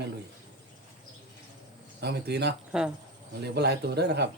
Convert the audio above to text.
แม่ลุย เนาะแม่ตุ้ยเนาะ ค่ะ มันเหลือบ่หลายตัวเด้อนะครับ